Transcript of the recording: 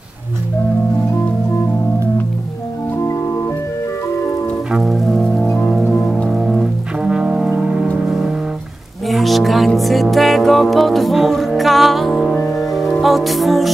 Mieszkańcy tego podwórka, otwórz.